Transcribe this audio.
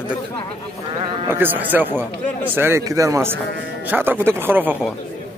راك صحتي أخويا، عليك كي داير مع الصحة. شحال عطاك داك الخروف أخويا؟